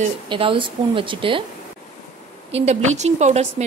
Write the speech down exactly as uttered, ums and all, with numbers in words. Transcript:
ஏதாவது ஸ்பூன் வச்சுட்டு இந்த bleaching powder smell.